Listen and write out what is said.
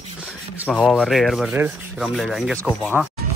इसमें हवा भर रहे, एयर भर रहे, फिर हम ले जाएंगे इसको वहाँ।